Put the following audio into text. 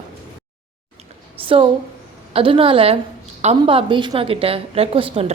So அதனால அம்பா பீஷ்மா கிட்ட request பண்ணுறா.